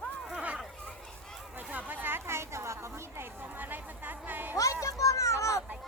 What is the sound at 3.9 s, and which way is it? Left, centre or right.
Music, right.